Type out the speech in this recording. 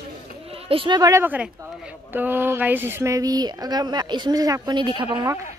इसमें बड़े बकरे। तो गाइस इसमें भी अगर मैं इसमें से आपको नहीं दिखा पाऊंगा।